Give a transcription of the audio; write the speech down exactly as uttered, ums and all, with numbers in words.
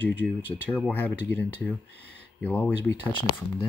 juju. It's a terrible habit to get into. You'll always be touching it from them.